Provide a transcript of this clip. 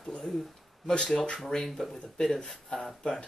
Blue, mostly ultramarine, but with a bit of burnt